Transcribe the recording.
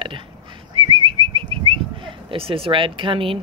This is Red coming.